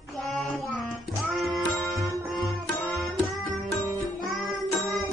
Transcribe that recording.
Jaya Rama Rama Rama.